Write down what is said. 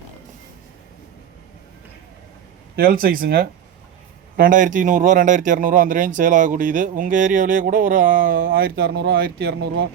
L சைஸுங்க. 2100 ரூவா, 2200 ரூவா அந்த ரேஞ்ச் சேல் ஆகக்கூடியது. உங்கள் ஏரியாவிலேயே கூட ஒரு 1600 ரூவா, 1200 ரூவா.